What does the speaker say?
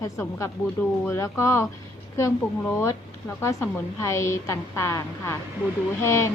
ผสมกับบูดู แล้วก็เครื่องปรุงรสแล้วก็สมุนไพรต่างๆค่ะ บูดูแห้ง